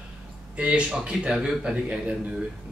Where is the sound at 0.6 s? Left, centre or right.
Centre.